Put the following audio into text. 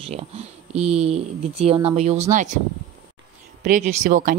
И где нам ее узнать? Прежде всего, конечно,